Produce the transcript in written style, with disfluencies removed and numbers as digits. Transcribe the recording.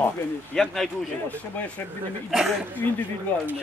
Jak najdłużej. Jeszcze, bo jeszcze będziemy indywidualne.